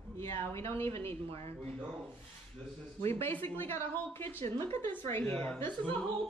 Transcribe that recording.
Yeah, we don't even need more. We don't. This is We basically got a whole kitchen. Look at this right here. This is a whole